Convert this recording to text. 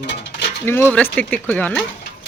ನಿಮಗೂ ಬ್ರಷ್ ತಿಕ್ ತಿಕ್ ಹೋಗ್ಯಾವನ?